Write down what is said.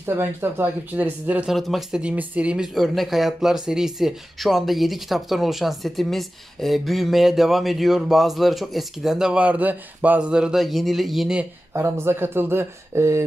Kitaben Kitap takipçileri, sizlere tanıtmak istediğimiz serimiz Örnek Hayatlar serisi. Şu anda 7 kitaptan oluşan setimiz büyümeye devam ediyor. Bazıları çok eskiden de vardı. Bazıları da yeni yeni aramıza katıldı.